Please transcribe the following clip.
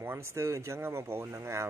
Monster អញ្ចឹងបងប្អូនហ្នឹង។